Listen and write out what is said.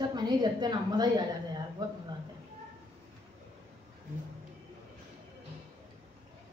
पनीर लगते हैं ना, मज़ा ही आ जाता है यार, बहुत मज़ा आता है।